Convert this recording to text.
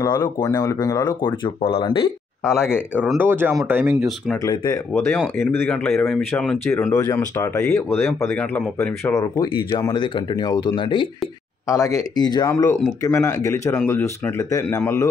పింగళాలు, కోడినెమలి పింగళాలు, కోడి చూపు పొలాలండి. అలాగే రెండవ జాము టైమింగ్ చూసుకున్నట్లయితే ఉదయం 8:20 నుంచి రెండవ జాము స్టార్ట్ అయ్యి ఉదయం 10:30 వరకు ఈ జామ్ అనేది కంటిన్యూ అవుతుందండి. అలాగే ఈ జామ్లో ముఖ్యమైన గెలిచే రంగులు చూసుకున్నట్లయితే నెమళ్ళు,